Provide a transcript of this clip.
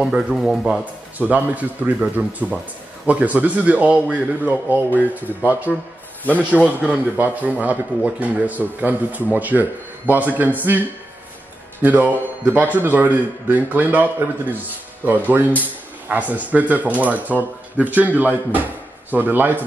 One bedroom, one bath. So that makes it 3 bedroom, 2 baths. Okay, so this is the hallway, a little bit of hallway to the bathroom. Let me show you what's going on in the bathroom. I have people working here, so can't do too much here. But as you can see, the bathroom is already being cleaned out. Everything is going as expected from what I thought. They've changed the lightning. So the light